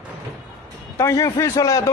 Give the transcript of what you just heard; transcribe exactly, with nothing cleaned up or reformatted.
当心飞出来。